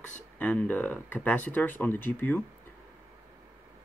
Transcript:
And capacitors on the GPU.